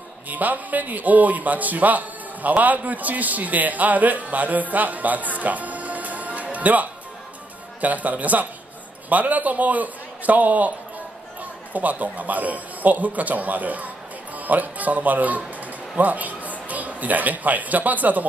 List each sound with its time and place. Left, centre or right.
0.3 s a man's voice: right
11.7 s a man's voice: right